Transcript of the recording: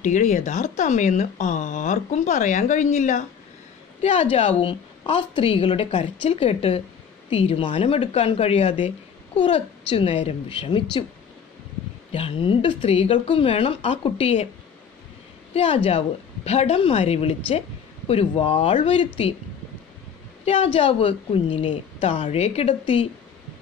കുട്ടിയുടെ യഥാർത്ഥ അമ്മയെന്ന് ആർക്കും പറയാൻ കഴിഞ്ഞില്ല. രാജാവും ആ സ്ത്രീകളുടെ കരച്ചിൽ കേട്ട് തീരുമാനമെടുക്കാൻ കഴിയാതെ കുറച്ചു നേരം വിഷമിച്ചു. രണ്ട് സ്ത്രീകൾക്കും വേണം ആ കുട്ടിയെ. രാജാവ് ഭടന്മാരെ വിളിച്ച് ഒരു വാൾ വരുത്തി. രാജാവ് കുഞ്ഞിനെ താഴെ കിടത്തി.